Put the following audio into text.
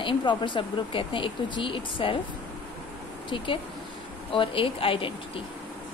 Improper सब group कहते हैं, एक तो जी इटसेल्फ, ठीक है, और एक आइडेंटिटी।